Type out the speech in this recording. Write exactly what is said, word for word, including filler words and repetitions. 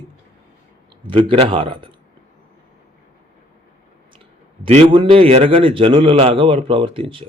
విగ్రహారాధన. దేవుణ్ణే ఎరగని జనులలాగా వారు ప్రవర్తించారు.